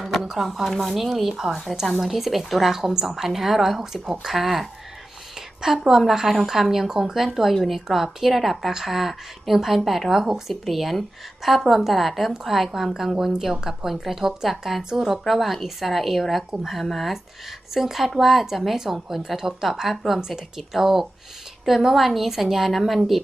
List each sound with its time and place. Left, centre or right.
0.0 s a woman's voice: centre